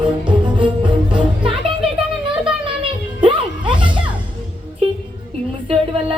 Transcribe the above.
తాతయ్య తిడతాను, ఊరుకోండి మామీ. రేయ్, ఏమంటావ్? ఛీ, ఈ ముసలోడి వల్ల.